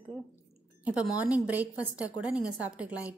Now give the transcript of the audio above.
இப்போ மார்னிங் பிரேக்ஃபாஸ்ட்டை கூட நீங்கள் சாப்பிட்டுக்கலாம்.